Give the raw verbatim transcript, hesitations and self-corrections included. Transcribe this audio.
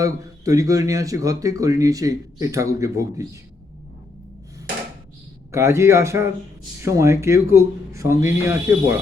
তৈরি করে নিয়ে আসে ঘর থেকে, করে নিয়ে এসে এই ঠাকুরকে ভোগ দিচ্ছে। কাজে আসার সময় কেউ কেউ সঙ্গে নিয়ে আসে বড়া।